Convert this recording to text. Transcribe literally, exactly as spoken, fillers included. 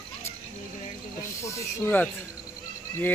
खूबसूरत ये।